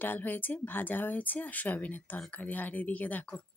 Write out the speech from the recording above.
ডাল হয়েছে, ভাজা হয়েছে আর সয়াবিনের তরকারি। আর এদিকে দেখো।